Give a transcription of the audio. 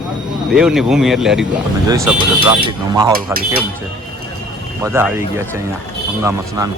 દેવની ભૂમિ એટલે હરિદ્વાર. તમે જોઈ શકો છો ટ્રાફિકનો માહોલ ખાલી કેમ છે. બધા આવી ગયા છે અહીંયા ગંગામાં સ્નાન.